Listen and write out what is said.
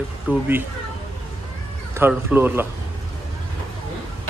2B, third फ्लोअरला.